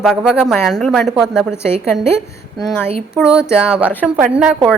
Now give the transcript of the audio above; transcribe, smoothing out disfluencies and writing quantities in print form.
బగబగ మా ఎండలు మండిపోతున్నప్పుడు చేయకండి. ఇప్పుడు వర్షం పడినా కూడా.